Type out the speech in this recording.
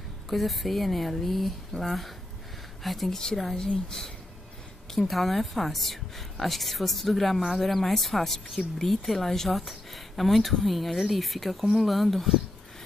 Coisa feia, né? Ali, lá. Ai, tem que tirar, gente. Quintal não é fácil. Acho que se fosse tudo gramado era mais fácil, porque brita e lajota é muito ruim. Olha ali, fica acumulando.